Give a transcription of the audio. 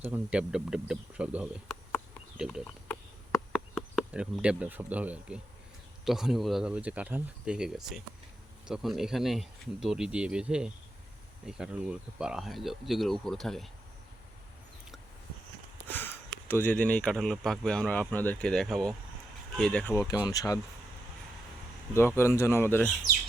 যখন ড্যাব ড্যাব ড্যাব ড্যাব শব্দ হবে, ড্যাব ড্যাব, এরকম ড্যাব ড্যাব শব্দ হবে আর কি, তখনই বোঝা যাবে যে কাঁঠাল পেকে গেছে। তখন এখানে দড়ি দিয়ে বেঁধে এই কাঁঠালগুলোকে পাড়া হয়, যেগুলো উপরে থাকে। তো যেদিন এই কাঁঠালগুলো পাকবে আমরা আপনাদেরকে দেখাবো, খেয়ে দেখাবো কেমন স্বাদ। দোয়া করেন যেন আমাদের।